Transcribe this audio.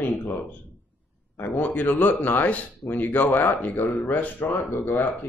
Clothes. I want you to look nice when you go out and you go to the restaurant, go out to